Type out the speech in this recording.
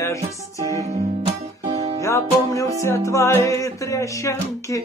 Тяжести. Я помню все твои трещинки.